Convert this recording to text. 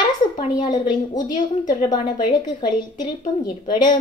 அரசு பணியாளர்களின் உத்தியோகம் தொடர்பான வழக்குகளில் திருப்பம் ஏற்படும்.